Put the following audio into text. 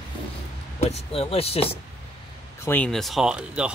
Let's just clean this the